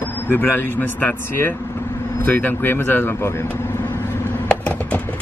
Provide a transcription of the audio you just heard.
Wybraliśmy stację, w której tankujemy, zaraz wam powiem.